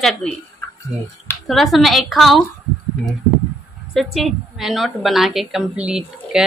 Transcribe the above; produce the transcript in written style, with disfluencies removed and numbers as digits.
चटनी। थोड़ा सा मैं एक खाऊं? सच्ची? मैं नोट बना के कंप्लीट कर।